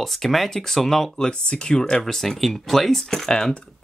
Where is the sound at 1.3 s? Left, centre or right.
Centre.